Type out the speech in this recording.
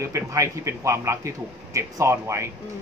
รือเป็นไพ่ที่เป็นความรักที่ถูกเก็บซ่อนไว้